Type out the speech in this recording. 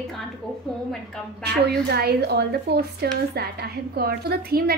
Can't go home and come back. Show you guys all the posters that I have got. So the theme that